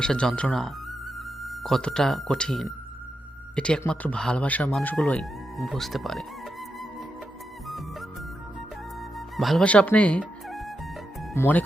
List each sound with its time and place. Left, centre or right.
0.0 s speech: centre
9.1 s music: centre
11.3 s speech: centre